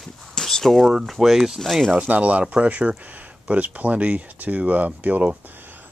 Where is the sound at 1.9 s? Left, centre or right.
Right.